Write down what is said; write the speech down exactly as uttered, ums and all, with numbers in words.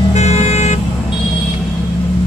(no speech)